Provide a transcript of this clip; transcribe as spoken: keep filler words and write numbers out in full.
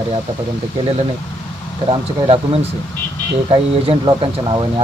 आतापर्यंत केलेलं नाही. तर आमचे काही डॉक्युमेंट्स आहे, ते काही एजंट लोकांच्या नावाने.